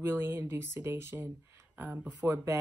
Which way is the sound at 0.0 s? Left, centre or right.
Right.